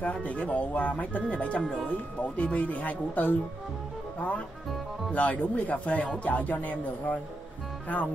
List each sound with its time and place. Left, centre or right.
0.0 s speech: left
5.1 s speech: left